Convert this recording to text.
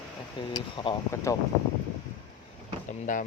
ก็คือขอบกระจก ดำๆ